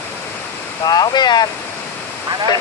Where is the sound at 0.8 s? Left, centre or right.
Left.